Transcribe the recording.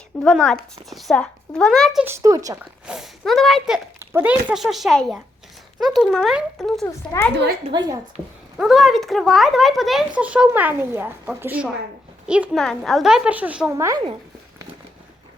12. Все. 12 штучок. Ну, давайте подивимося, що ще є. Ну, тут маленьке, ну тут середнє. Давай, давай я. Ну, давай відкривай, давай подивимося, що в мене є поки що. І в мене. І в мене. Але давай перше, що в мене.